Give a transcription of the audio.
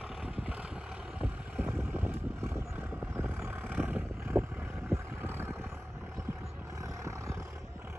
(no speech)